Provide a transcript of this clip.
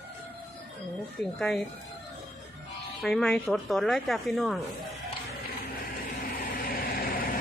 โอ้ปิ้งไก่ ใหม่ๆสดๆเลยจ้าพี่น้อง